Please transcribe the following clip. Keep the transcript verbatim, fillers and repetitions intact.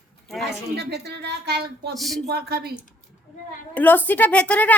আইসক্রিমটা ভেতরে রাখ, কাল কতদিন পর খাবি। লস্যিটা ভেতরে রাখ।